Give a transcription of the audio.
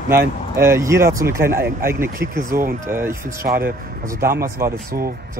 Nein, jeder hat so eine kleine eigene Clique so und ich finde es schade. Also damals war das so,